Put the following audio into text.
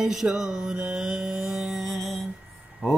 সোনা।